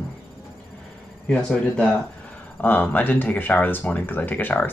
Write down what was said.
Yeah, so I did that. I didn't take a shower this morning because I take a shower.